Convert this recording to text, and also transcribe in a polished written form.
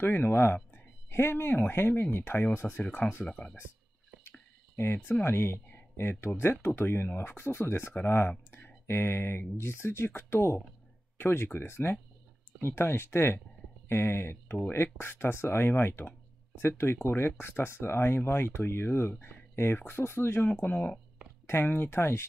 というのは、平面を平面に対応させる関数だからです。つまり、Z というのは複素数ですから、実軸と虚軸ですね。に対して、x 足す iy と、z イコール x 足す iy という、複素数上のこの点に対し